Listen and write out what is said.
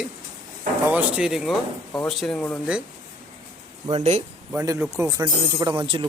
Power steering కూడా ఉంది. బండి లుక్ ఫ్రంట్ నుంచి కూడా మంచి లుక్.